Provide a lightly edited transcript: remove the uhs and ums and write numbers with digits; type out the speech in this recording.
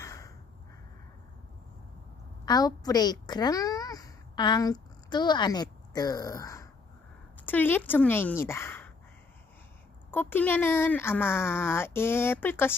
아웃브레이크랑 앙뚜아네트 튤립 종류입니다. 꽃 피면은 아마 예쁠 것입니다.